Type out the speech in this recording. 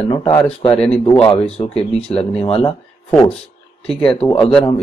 Not R square, यानी दो आवेशों के बीच लगने वाला फोर्स। ठीक है, तो अगर हम